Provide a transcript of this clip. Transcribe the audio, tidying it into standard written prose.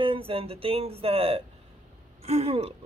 And the things that